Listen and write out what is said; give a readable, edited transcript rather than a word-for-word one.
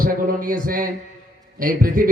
গুলো নিয়েছে। এই পৃথিবী।